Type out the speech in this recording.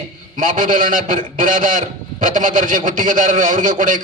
ಮಾಬೂದೋಲಣ್ಣ ಬಿರಾದಾರ್ ಪ್ರಥಮ ದರ್ಜೆ ಗುತ್ತಿಗೆದಾರರು ಅವರಿಗೆ ಕೂಡ.